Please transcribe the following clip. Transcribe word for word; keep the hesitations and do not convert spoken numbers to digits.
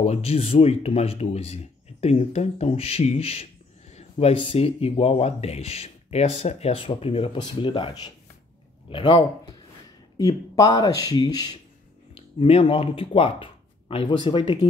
A dezoito mais doze é trinta, então x vai ser igual a dez. Essa é a sua primeira possibilidade. Legal? E para x menor do que quatro, aí você vai ter que